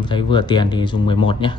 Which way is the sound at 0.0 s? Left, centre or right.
Centre.